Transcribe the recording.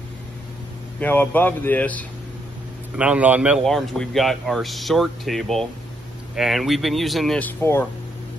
Now above this, mounted on metal arms, we've got our sort table, and we've been using this for